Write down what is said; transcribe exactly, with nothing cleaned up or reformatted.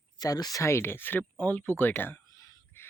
চারো সাইডে স্রেফ অল্প কয়টা।